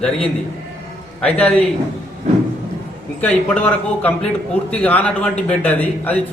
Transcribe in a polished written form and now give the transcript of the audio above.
జరిగింది. అయితే అది ఇంకా ఇప్పటి వరకు కంప్లీట్ పూర్తి కానటువంటి బెడ్ అది.